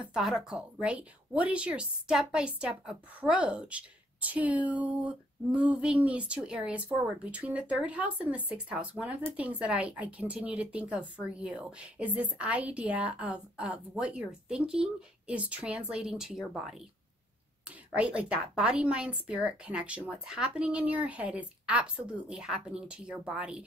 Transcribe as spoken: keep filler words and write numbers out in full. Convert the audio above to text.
Methodical, right? What is your step-by-step approach to moving these two areas forward between the third house and the sixth house? One of the things that I, I continue to think of for you is this idea of, of what you're thinking is translating to your body, right? Like that body, mind, spirit connection. What's happening in your head is absolutely happening to your body.